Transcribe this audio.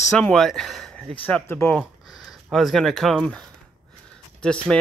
Somewhat acceptable. I was gonna come dismantle.